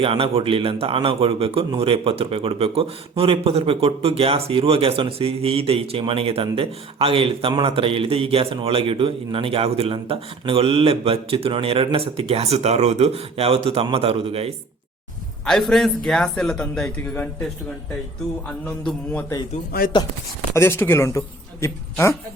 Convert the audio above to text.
ಹಣ ಕೊಡಲಿಲ್ಲ ಅಂತ. ಹಣ ಕೊಡಬೇಕು, 170 ರೂಪಾಯಿ ಕೊಡಬೇಕು. 170 ರೂಪಾಯಿ ಕೊಟ್ಟು ಗ್ಯಾಸ್ ಇರುವ ಗ್ಯಾಸನ್ನು ಸೀದಾ ಈಚೆ ಮನೆಗೆ ತಂದೆ. ಆಗ ಹೇಳಿ ತಮ್ಮನ ಹತ್ರ ಹೇಳಿದೆ, ಈ ಗ್ಯಾಸನ್ನು ಒಳಗಿಡು, ಇನ್ನು ನನಗೆ ಆಗುದಿಲ್ಲ ಅಂತ. ನನಗೆ ಒಳ್ಳೆ ಬಚ್ಚಿತ್ತು. ನಾನು ಎರಡನೇ ಸತಿ ಗ್ಯಾಸ್ ತರುವುದು, ಯಾವತ್ತು ತಮ್ಮ ತರುವುದು guys. Hi friends, gas ಎಲ್ಲ ತಂದಾಯ್ತು. ಈಗ ಗಂಟೆ ಎಷ್ಟು ಗಂಟೆ ಆಯ್ತು? 11:35 ಆಯ್ತಾ? ಅದೆಷ್ಟು ಕಿಲೋ ಉಂಟು? ಹಾಂ.